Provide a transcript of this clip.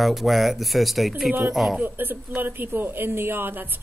Out where the first aid people are. There's a lot of people in the yard that's